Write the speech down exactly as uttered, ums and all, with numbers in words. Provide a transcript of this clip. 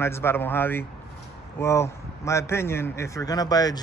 I just bought a Mojave. Well, my opinion, if you're gonna buy a